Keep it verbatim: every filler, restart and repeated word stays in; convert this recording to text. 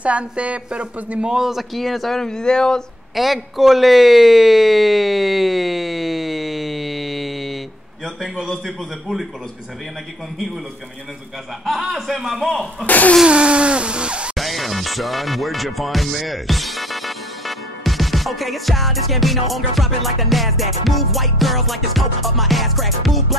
Pero pues ni modos, aquí en el saber mis videos. ¡École! Yo tengo dos tipos de público, los que se ríen aquí conmigo y los que me llenan en su casa. ¡Ah, se mamó! Damn, son, where'd you find this? Okay, it's childish Gambino, homegirl dropping like the NASDAQ. Move white girls like this coke up my ass crack. Move black.